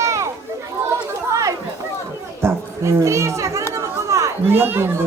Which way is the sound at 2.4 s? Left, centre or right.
Right.